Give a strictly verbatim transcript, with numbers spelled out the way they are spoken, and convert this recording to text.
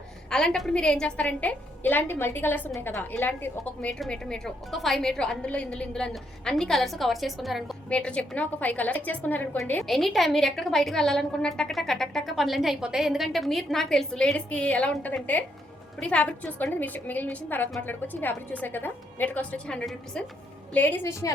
అలాంటప్పుడు మీరు ఏం చేస్తారంటే ఇలాంటి మల్టీ కలర్స్ ఉన్నాయి కదా, ఇలాంటి ఒక్కొక్క metre metre metre ఒక ఫైవ్ మీటర్ అందులో ఇందులో ఇందులో అందులో అన్ని కలర్స్ కవర్ చేసుకున్నారనుకో, మీటర్ చెప్పిన ఒక ఫైవ్ కలర్స్ చేసుకున్నారనుకోండి, ఎనీ టైం మీరు ఎక్కడికి బయటకు వెళ్ళాలనుకున్న టక్ టక్ టక్ టక్ పనులన్నీ అయిపోతాయి. ఎందుకంటే మీరు నాకు తెలుసు లేడీస్కి ఎలా ఉంటుందంటే, ఇప్పుడు ఈ ఫ్యాబ్రిక్ చూసుకోండి, మిగిలిన విషయం తర్వాత మాట్లాడుకోవచ్చు. ఈ ఫ్యాబ్రిక్ చూసారు కదా, మీటర్ కాస్ట్ వచ్చి hundred rupees. Ladies విషయం.